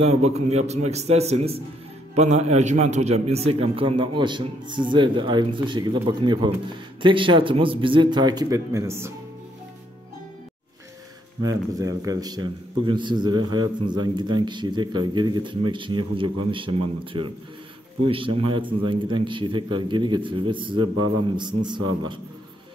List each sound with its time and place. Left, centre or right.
0.0 s a man's voice: right; by 9.1 s centre
11.4 s a man's voice: centre